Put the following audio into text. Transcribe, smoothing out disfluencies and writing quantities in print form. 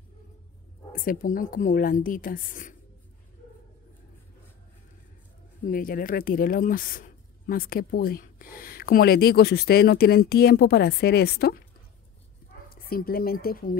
Se pongan como blanditas. Mire, ya les retiré lo más que pude. Como les digo, si ustedes no tienen tiempo para hacer esto, simplemente fumiguen.